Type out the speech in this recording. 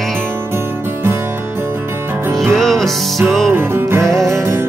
You're so bad.